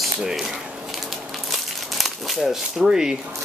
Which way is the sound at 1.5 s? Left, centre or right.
Centre.